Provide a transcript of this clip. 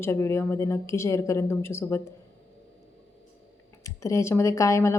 व्हिडिओमध्ये नक्की शेअर करेन तुमच्यासोबत. तर ह्याच्यामध्ये काय मला.